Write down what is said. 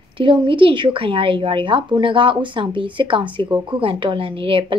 ဒီလိုမီးတင်ရှို့ခံရတဲ့ရွာတွေဟာ ဗိုလ်နဂါးဦးဆောင်ပြီး စစ်ကောင်စီကိုခုခံတော်လှန်နေတဲ့ ပ